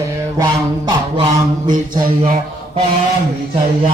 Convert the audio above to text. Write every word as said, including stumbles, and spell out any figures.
วังตะวังวิชโยโหหิชย.